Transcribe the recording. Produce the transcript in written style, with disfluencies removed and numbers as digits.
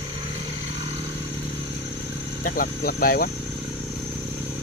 Chắc lật bề quá.